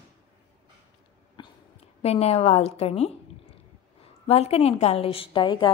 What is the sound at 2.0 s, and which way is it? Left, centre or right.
A woman's voice, left.